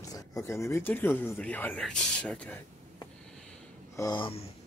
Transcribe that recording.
Okay, maybe it did go through the video editors. Okay.